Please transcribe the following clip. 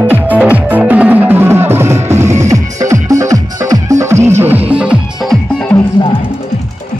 DJ. Mixed by.